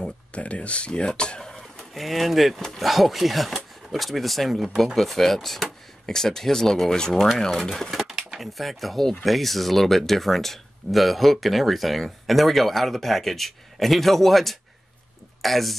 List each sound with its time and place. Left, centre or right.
0.3 s speech: left; by 7.7 s centre
7.9 s speech: centre